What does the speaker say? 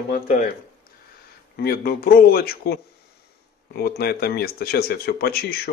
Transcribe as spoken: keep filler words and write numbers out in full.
Мотаем медную проволочку вот на это место. Сейчас я все почищу.